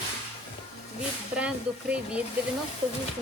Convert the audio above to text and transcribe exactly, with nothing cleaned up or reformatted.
Від бренду Кривіт дев'яносто вісім.